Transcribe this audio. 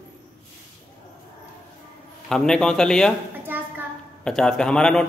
हमने कौन सा लिया? 50 का। 50 का। हमारा नोट।